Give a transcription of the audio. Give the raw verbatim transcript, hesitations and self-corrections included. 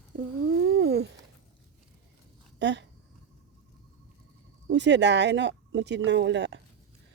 อือ อะ อู้เสียดายเนาะมันจิเน่าแล้ว